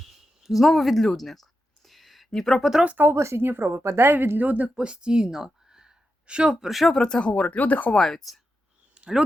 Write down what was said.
Знову відлюдник. Дніпропетровська область і Дніпро випадає відлюдник постійно. Що про це говорить? Люди ховаються. Люди.